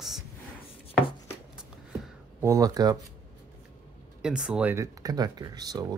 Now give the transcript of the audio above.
We'll look up insulated conductor. So we'll